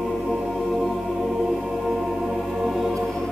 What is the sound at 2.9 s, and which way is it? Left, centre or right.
Music, centre.